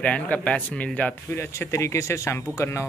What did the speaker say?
Brand का patch मिल जाता है। फिर अच्छे तरीके से शैम्पू करना।